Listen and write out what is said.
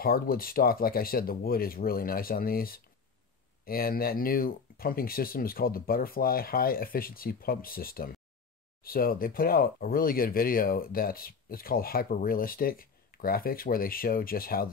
Hardwood stock, like I said, the wood is really nice on these. And that new pumping system is called the Butterfly High Efficiency Pump System. So they put out a really good video it's called Hyperrealistic Graphics, where they show just how